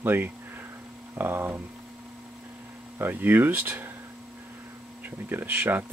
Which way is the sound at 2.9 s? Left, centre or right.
Right.